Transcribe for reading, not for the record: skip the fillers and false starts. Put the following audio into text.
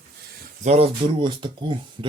Зараз беру ось таку.